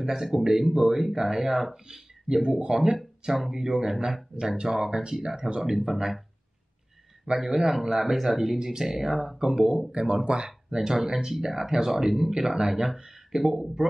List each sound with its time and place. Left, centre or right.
0.0 s speech: centre
4.3 s speech: right
4.6 s speech: centre
7.3 s speech: centre